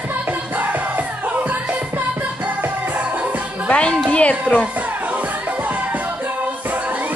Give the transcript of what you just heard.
Va indietro.